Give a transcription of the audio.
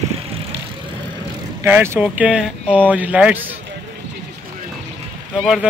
Tyres okay हैं और ये लाइट्स ज़बरदस्त।